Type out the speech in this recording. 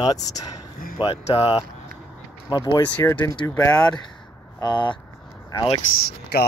Nuts, but my boys here didn't do bad. Alex got